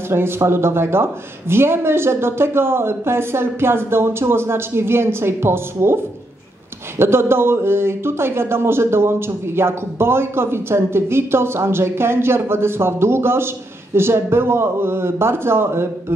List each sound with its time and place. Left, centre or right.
0.1 s speech: right
7.0 s speech: right